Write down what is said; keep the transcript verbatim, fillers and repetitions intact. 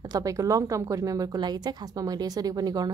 तपाईँको लङ टर्मको रिमेम्बरको लागि चाहिँ खासमा मैले यसरी पनि गर्न।